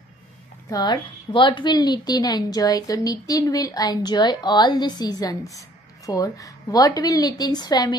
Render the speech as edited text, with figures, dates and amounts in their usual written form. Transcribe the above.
Third, what will Nitin enjoy? તો Nitin will enjoy all the seasons. Four, what will Nitin's family